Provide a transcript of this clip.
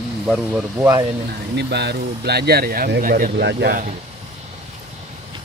Baru berbuah ini. Nah, ini baru belajar ya, Ini baru belajar. Berbuah.